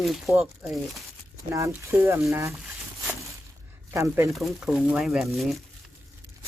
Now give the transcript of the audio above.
พวกไอ้ น้ำเชื่อมนะ ทำเป็นถุงๆไว้แบบนี้